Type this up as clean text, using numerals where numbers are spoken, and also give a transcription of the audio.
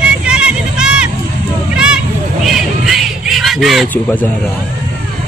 Jalan di tempat. Gerak. Wajib upacara.